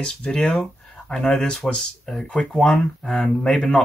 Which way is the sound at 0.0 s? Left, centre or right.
Centre.